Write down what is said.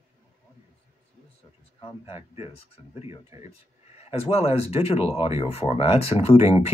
Audio sources such as compact discs and videotapes, as well as digital audio formats including